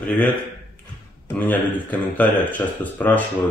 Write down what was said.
Привет! У меня люди в комментариях часто спрашивают,